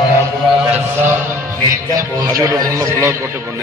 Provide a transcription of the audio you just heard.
ଆଜି ଗୋଟେ ଭଲ ବ୍ଲଗ ଗୋଟେ ବନେଇ।